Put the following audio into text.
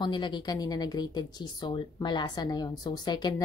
Nilagay kanina na grated cheese, so malasa na yon. So second na